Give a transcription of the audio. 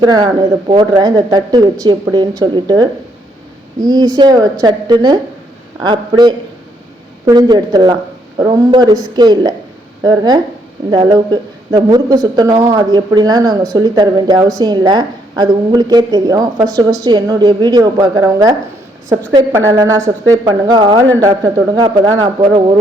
நான் இதை போடுறேன். இந்த தட்டு வச்சு எப்படின்னு சொல்லிட்டு ஈஸியாக சட்டுன்னு அப்படியே பிழிஞ்சு எடுத்துடலாம். ரொம்ப ரிஸ்கே இல்லை. பாருங்க, இந்த அளவுக்கு இந்த முறுக்கு சுற்றணும், அது எப்படிலாம் நாங்கள் சொல்லித்தர வேண்டிய அவசியம் இல்லை, அது உங்களுக்கே தெரியும். ஃபஸ்ட்டு என்னுடைய வீடியோவை பார்க்குறவங்க சப்ஸ்கிரைப் பண்ணலைன்னா சப்ஸ்கிரைப் பண்ணுங்கள், ஆல் என்ற ஆப்ஷனை தொடுங்க. அப்போ தான் நான் போடுற ஒரு